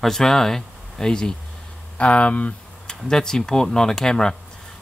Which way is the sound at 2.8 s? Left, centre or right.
Centre.